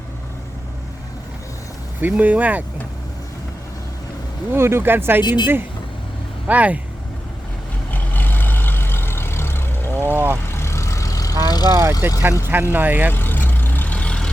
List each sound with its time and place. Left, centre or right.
2.0 s speech: right
4.5 s speech: right
6.5 s speech: right
7.9 s vehicle: left
10.1 s vehicle: right
10.5 s vehicle: left
11.7 s speech: right
12.5 s speech: right
13.1 s vehicle: left